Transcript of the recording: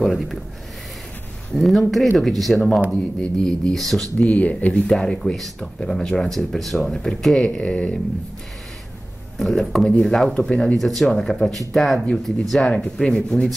Di più. Non credo che ci siano modi di evitare questo per la maggioranza delle persone, perché come dire, l'autopenalizzazione, la capacità di utilizzare anche premi e punizioni.